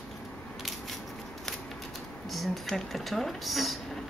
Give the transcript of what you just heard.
Disinfect the tops.